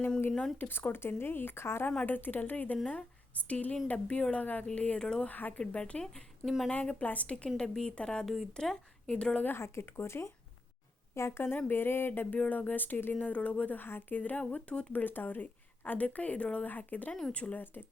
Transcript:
ನಿಮ್ಗೆ ಇನ್ನೊಂದು ಟಿಪ್ಸ್ ಕೊಡ್ತೀನಿ ರೀ. ಈ ಖಾರ ಮಾಡಿರ್ತೀರಲ್ರಿ, ಇದನ್ನು ಸ್ಟೀಲಿನ ಡಬ್ಬಿ ಒಳಗಾಗಲಿ ಎದ್ರೊಳಗೆ ಹಾಕಿಡ್ಬೇಡ್ರಿ. ನಿಮ್ಮ ಮನ್ಯಾಗ ಪ್ಲಾಸ್ಟಿಕ್ಕಿನ ಡಬ್ಬಿ ಈ ಥರ ಅದು ಇದ್ರೆ ಇದ್ರೊಳಗೆ ಹಾಕಿಟ್ಕೋರಿ. ಯಾಕಂದ್ರೆ ಬೇರೆ ಡಬ್ಬಿ ಒಳಗೆ ಸ್ಟೀಲಿನದ್ರೊಳಗದು ಹಾಕಿದ್ರೆ ಅವು ತೂತು ಬೀಳ್ತಾವೆ ರೀ. ಅದಕ್ಕೆ ಇದ್ರೊಳಗೆ ಹಾಕಿದ್ರೆ ನೀವು ಚಲೋ ಇರ್ತೈತಿ.